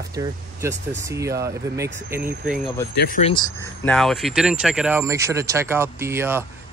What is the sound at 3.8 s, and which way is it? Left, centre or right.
Speech, centre.